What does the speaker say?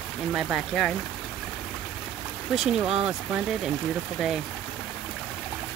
In my backyard. Wishing you all a splendid and beautiful day.